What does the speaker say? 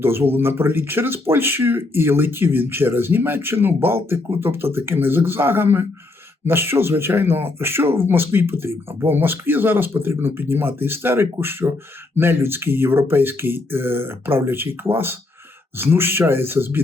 Дозволу на проліт через Польщу, і летів він через Німеччину, Балтику, тобто такими зигзагами. На що, звичайно, що в Москві потрібно? Бо в Москві зараз потрібно піднімати істерику, що нелюдський європейський правлячий клас знущається з